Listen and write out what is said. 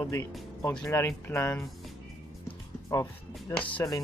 The auxiliary plan of this.